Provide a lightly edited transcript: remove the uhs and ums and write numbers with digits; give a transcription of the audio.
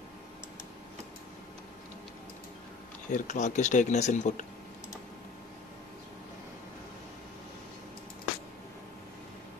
Here clock is taken as input.